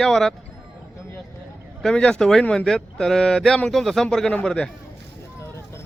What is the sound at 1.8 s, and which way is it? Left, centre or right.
Speech, centre.